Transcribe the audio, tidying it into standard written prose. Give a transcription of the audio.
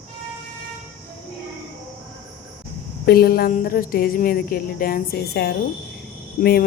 పిల్లలందరూ స్టేజ్ మీదకి వెళ్ళి డ్యాన్స్ వేశారు. మేము.